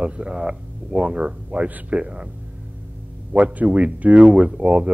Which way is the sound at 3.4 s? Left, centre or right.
Right.